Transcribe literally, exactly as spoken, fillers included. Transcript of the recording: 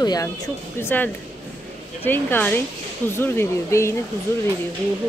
Yani çok güzel, rengarenk, huzur veriyor. Beyni huzur veriyor, ruhu.